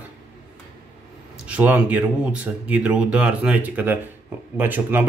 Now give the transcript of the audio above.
Шланги рвутся, гидроудар. Знаете, когда бачок набрал.